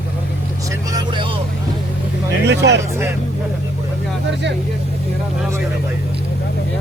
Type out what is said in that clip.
शेठ बघा कुठे हो. इंग्लिशवर. साहेब.